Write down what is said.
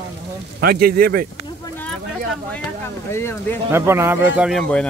Aquí hay 10, ve. No es por nada, pero están buenas, No es por nada, pero está bien buena.